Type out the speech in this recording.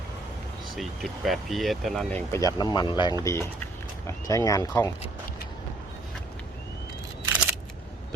4.8 PS เท่านั้นเองประหยัดน้ำมันแรงดี ใช้งานคล่อง